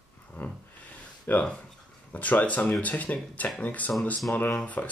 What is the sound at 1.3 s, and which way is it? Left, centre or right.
Speech, left.